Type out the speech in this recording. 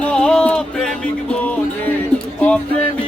প্রেমিক বোঝে অপ্রেমিক।